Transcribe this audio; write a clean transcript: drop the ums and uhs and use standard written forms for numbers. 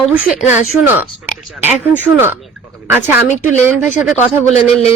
অবশ্যই না, শুনো, এখন শুনো। আচ্ছা, আমি একটু লেনিন ভাইয়ের সাথে কথা বলে নিই।